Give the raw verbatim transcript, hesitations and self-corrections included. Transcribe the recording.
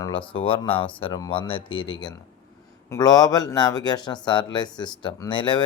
സുവർണാവസരം വന്നെത്തിയിരിക്കുന്നു. Global navigation satellite system നിലവിൽ.